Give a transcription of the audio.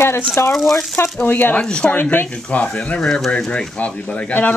Got a Star Wars cup and we got a I just started coin bank. drinking coffee. I never ever drank coffee, but I got And I